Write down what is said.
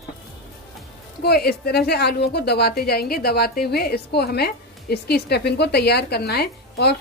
को इस तरह से आलूओं को दबाते जाएंगे, दबाते हुए इसको हमें इसकी स्टफिंग को तैयार करना है। और